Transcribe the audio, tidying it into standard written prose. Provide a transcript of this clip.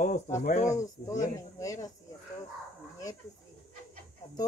A todos, todas mis nueras y a todos mis nietos y a todos.